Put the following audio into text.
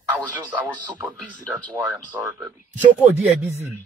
I was super busy. That's why I'm sorry, baby. Ṣókò díẹ̀ busy ni.